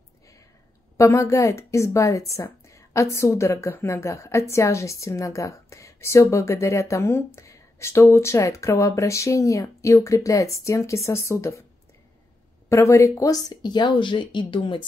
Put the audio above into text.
Помогает избавиться от судорог в ногах, от тяжести в ногах. Все благодаря тому, что улучшает кровообращение и укрепляет стенки сосудов. Про варикоз я уже и думать.